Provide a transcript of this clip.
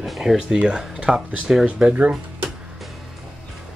Here's the top of the stairs bedroom.